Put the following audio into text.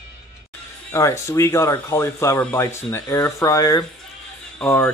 Alright, so we got our cauliflower bites in the air fryer, our